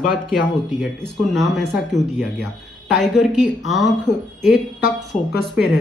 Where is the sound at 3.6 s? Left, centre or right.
Centre.